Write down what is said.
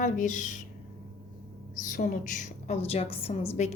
Bir sonuç alacaksınız.